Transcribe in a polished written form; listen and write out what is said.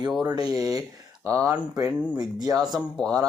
ஆகியோரிடையே ஆண் பெண் வித்தியாசம்.